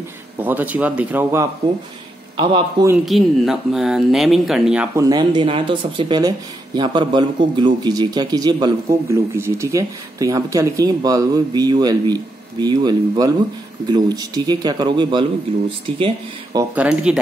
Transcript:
बहुत अच्छी बात, दिख रहा होगा आपको। अब आपको इनकी नेमिंग करनी है, आपको नेम देना है। तो सबसे पहले यहाँ पर बल्ब को ग्लो कीजिए, क्या कीजिए, बल्ब को ग्लो कीजिए, ठीक है। तो यहाँ पे क्या लिखेंगे, bulb BULB BULB bulb glows, ठीक है। क्या करोगे, बल्ब ग्लोज, ठीक है। और करंट की।